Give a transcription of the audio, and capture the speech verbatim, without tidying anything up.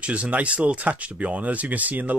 Which is a nice little touch, to be honest. As you can see in the